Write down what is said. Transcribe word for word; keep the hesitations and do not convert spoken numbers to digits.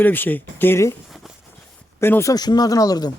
Bir şey. Deri. Ben olsam şunlardan alırdım.